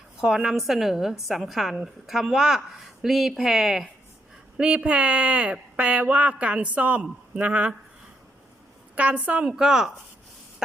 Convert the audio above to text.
ขอนำเสนอสำคัญคำว่า repair repair แปลว่าการซ่อมนะคะ การซ่อมก็